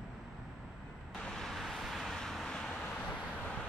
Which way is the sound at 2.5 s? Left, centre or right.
Centre.